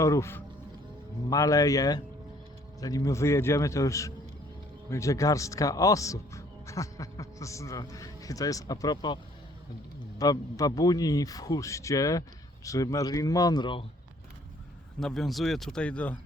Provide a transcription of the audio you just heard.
Maleje. Zanim my wyjedziemy, to już będzie garstka osób. I to jest a propos babuni w chuście czy Marilyn Monroe. Nawiązuję tutaj do